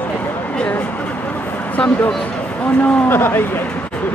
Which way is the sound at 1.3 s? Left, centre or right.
Left.